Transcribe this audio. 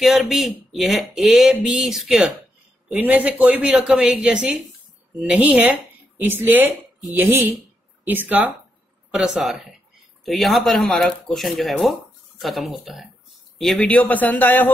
b, ये है A B square. तो इनमें से कोई भी रकम एक जैसी नहीं है, इसलिए यही इसका प्रसार है। तो यहां पर हमारा क्वेश्चन जो है वो खत्म होता है। ये वीडियो पसंद आया हो।